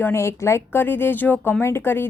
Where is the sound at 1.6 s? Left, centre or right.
Left.